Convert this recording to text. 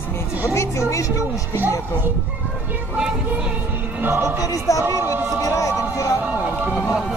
Вот видите, у Мишки ушка нету. Ну, кто реставрирует и собирает, им все равно.